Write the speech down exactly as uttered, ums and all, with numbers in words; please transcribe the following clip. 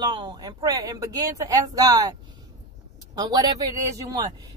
Alone in prayer and begin to ask God on whatever it is you want.